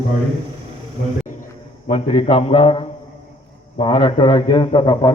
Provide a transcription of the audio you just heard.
मंत्री कामगार, महाराष्ट्र राज्य तथा.